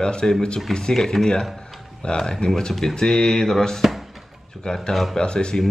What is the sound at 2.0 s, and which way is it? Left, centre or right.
Mantra, centre.